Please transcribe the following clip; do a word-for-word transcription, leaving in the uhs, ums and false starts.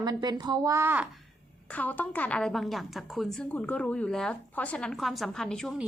มันเป็นเพราะว่า เขาต้องการอะไรบางอย่างจากคุณ ซึ่งคุณก็รู้อยู่แล้ว เพราะฉะนั้นความสัมพันธ์ในช่วงนี้